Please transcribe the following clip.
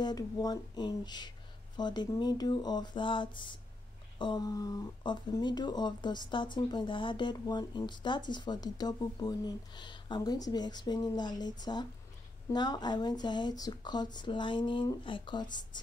1 inch for the middle of that of the middle of the starting point. I added 1 inch. That is for the double boning. I'm going to be explaining that later. Now I went ahead to cut lining. I cut.